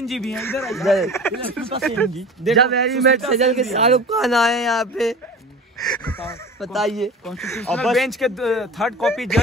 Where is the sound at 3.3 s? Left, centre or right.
Centre.